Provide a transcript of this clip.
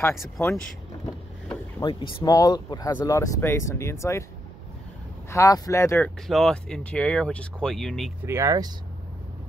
Packs a punch. Might be small, but has a lot of space on the inside. Half leather cloth interior, which is quite unique to the Yaris.